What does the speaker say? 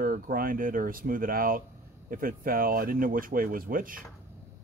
Or grind it or smooth it out. If it fell, I didn't know which way was which.